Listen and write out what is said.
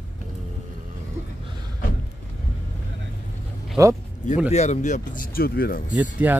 Hop, 7,5 deyapmiz, jiddiy beramiz. 7,5.